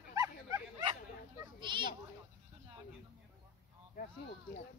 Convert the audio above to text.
Jag såg det.